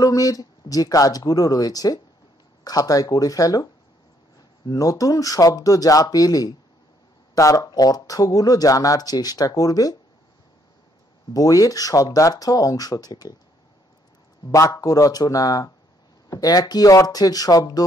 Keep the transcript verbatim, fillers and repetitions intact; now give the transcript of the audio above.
কলমের যে কাজগুলো রয়েছে খাতায় করে ফেলো। নতুন শব্দ যা পেলে তার অর্থগুলো জানার চেষ্টা করবে বইয়ের শব্দার্থ অংশ থেকে। বাক্য রচনা, একই অর্থের শব্দ।